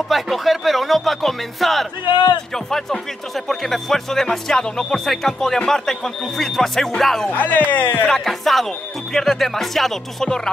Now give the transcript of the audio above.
Para escoger, pero no para comenzar. Si yo falso filtros es porque me esfuerzo demasiado, no por ser Campo de Marte con tu filtro asegurado. ¡Dale! Fracasado, tú pierdes demasiado, tú solo.